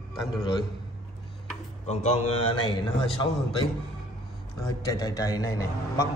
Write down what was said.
8,5 triệu. Còn con này nó hơi xấu hơn tí, nó hơi trầy trầy trầy này này, mất.